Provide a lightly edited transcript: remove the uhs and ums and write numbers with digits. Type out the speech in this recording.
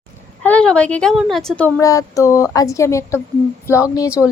Hello সবাইকে, কেমন আছো তোমরা? তো আজকে আমি একটা ব্লগ নিয়ে চলে